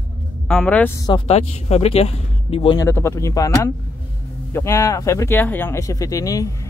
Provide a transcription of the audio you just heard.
Armrest soft touch fabric ya. Di bawahnya ada tempat penyimpanan. Joknya fabric ya yang SCVT ini.